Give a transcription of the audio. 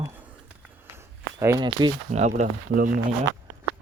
ખાઈ નાખવી અને આપણા વ્લોગને અહીંયા.